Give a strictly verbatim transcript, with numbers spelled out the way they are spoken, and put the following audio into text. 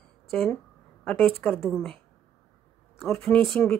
चैन attach कर दूँ मैं, और फिनिशिंग भी।